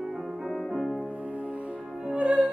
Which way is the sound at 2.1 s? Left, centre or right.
Right.